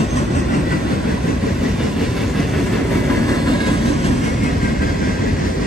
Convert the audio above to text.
(no speech)